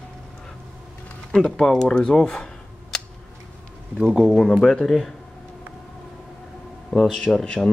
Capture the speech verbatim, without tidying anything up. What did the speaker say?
The power is off. It will go on a battery. Last charge.